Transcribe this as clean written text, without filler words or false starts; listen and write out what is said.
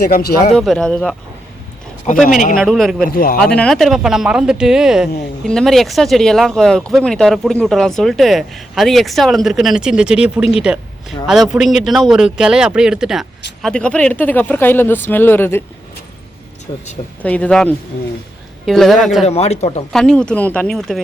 காமிச்சியா? அதோ பேர் அதுதான் குப்பை மேனிக்கு நடுவில் இருக்கு பாரு. அது என்ன தெரியுமா பண்ண மறந்துட்டு இந்த மாதிரி எக்ஸ்ட்ரா செடியெல்லாம் குப்பை மேனி தவிர பிடுங்கி விட்டுறலாம்னு சொல்லிட்டு அது எக்ஸ்ட்ரா வளர்ந்துருக்குன்னு நினச்சி இந்த செடியை பிடுங்கிட்டேன். அதை பிடுங்கிட்டேன்னா ஒரு கிளைய அப்படியே எடுத்துட்டேன். அதுக்கப்புறம் எடுத்ததுக்கப்புறம் கையில் இந்த ஸ்மெல் வருது. சரி சரி. ஸோ இதுதான் இதில் தான் எங்களுடைய மாடி தோட்டம். தண்ணி ஊற்றணும், தண்ணி ஊற்றவே.